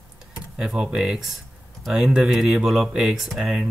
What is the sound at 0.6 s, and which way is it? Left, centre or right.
Speech, centre.